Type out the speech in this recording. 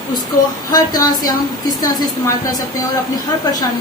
उसको हर तरह से हम किस तरह से इस्तेमाल कर सकते हैं और अपनी हर परेशानी।